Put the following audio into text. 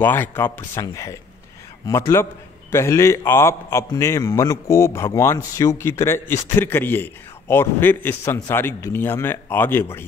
विवाह का प्रसंग है। मतलब पहले आप अपने मन को भगवान शिव की तरह स्थिर करिए और फिर इस संसारिक दुनिया में आगे बढ़िए।